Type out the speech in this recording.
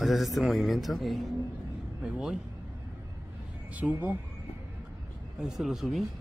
¿Haces este movimiento? Me voy, subo, ahí se lo subí.